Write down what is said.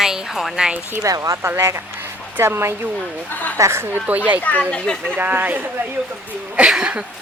ในหอในที่แบบว่าตอนแรกอะจะมาอยู่ แต่คือตัวใหญ่เกินอยู่ไม่ได้ แล้วอยู่กับบิว